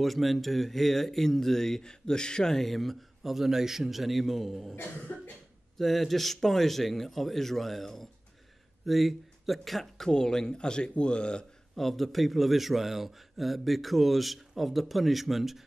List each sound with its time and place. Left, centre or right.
0.0 s speech: centre
5.1 s cough: left
5.8 s speech: centre
10.0 s speech: centre
11.7 s speech: centre